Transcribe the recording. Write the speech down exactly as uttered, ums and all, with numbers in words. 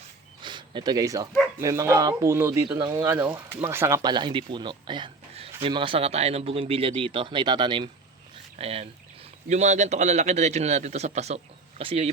Ito guys, oh. May mga puno dito ng ano, mga sanga pala, hindi puno. Ayan. May mga sanga tayo ng bougainvillea dito na itatanim. Ayan. Yung mga ganito kalalaki, diretso na natin to sa paso. Kasi yung